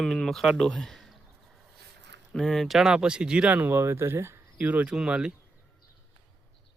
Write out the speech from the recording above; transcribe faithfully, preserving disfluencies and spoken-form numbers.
જમીનમાં ખાડો છે ને ચણા પછી જીરાનું વાવેતર છે, યુરો ચુમ્માલી.